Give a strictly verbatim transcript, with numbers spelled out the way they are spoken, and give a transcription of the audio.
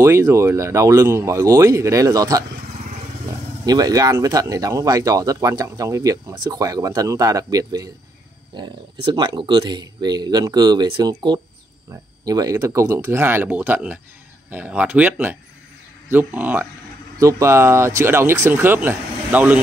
Rồi là đau lưng, mỏi gối thì cái đấy là do thận. Như vậy gan với thận thì đóng vai trò rất quan trọng trong cái việc mà sức khỏe của bản thân chúng ta, đặc biệt về cái sức mạnh của cơ thể, về gân cơ, về xương cốt. Như vậy cái công dụng thứ hai là bổ thận này, hoạt huyết này, giúp giúp uh, chữa đau nhức xương khớp này, đau lưng.